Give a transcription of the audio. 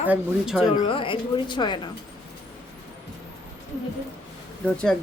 1 ভরি 6 আনা। জোড়া 1 ভরি 6 আনা। এটা হচ্ছে 1।